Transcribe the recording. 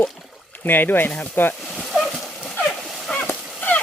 เหนื่อยด้วยนะครับ ก็